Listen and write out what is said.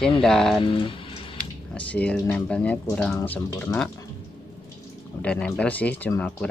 Dan hasil nempelnya kurang sempurna. Udah nempel sih, cuma kurang.